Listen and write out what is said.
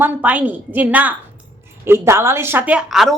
পায়নি যে না, এই দালালের সাথে আরও।